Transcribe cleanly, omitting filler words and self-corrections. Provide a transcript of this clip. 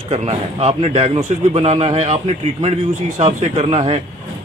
करना है, आपने डायग्नोसिस भी बनाना है, आपने ट्रीटमेंट भी उसी हिसाब से करना है।